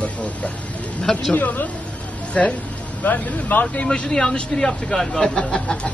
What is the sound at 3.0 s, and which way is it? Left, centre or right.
Speech, left.